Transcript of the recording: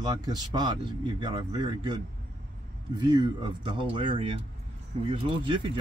Like this spot, you've got a very good view of the whole area. We use a little Jiffy.